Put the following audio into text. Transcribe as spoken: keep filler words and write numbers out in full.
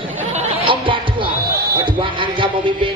Empat dua, dua angka memimpin.